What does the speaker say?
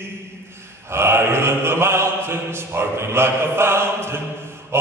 Higher than the mountains, sparkling like a fountain.